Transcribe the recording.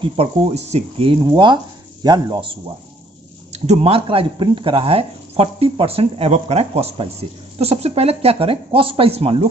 को इससे गेन हुआ या लॉस हुआ। जो मार्क करा है, जो प्रिंट करा है 40% एबव करा है कॉस्ट प्राइस से। तो सबसे पहले क्या करें, कॉस्ट प्राइस मान लो।